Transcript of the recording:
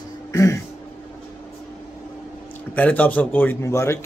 पहले तो आप सबको ईद मुबारक।